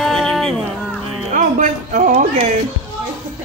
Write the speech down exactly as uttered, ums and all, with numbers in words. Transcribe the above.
Oh, but oh, okay.